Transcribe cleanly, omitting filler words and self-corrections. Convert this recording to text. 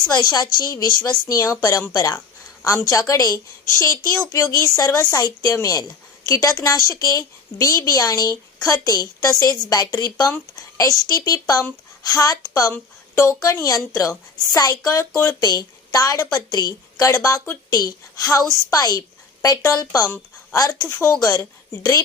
वर्षाची विश्वसनीय परंपरा. आमच्याकडे शेती उपयोगी सर्व साहित्य मिळेल. कीटकनाशके, बी बियाणे, खते तसेच battery pump, HTP pump, हात पंप, टोकन यंत्र, सायकल कोळपे, ताडपत्री, कडबाकुट्टी, house pipe, petrol pump, earth fogger, drip.